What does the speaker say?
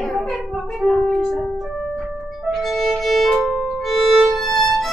Perfect, perfect.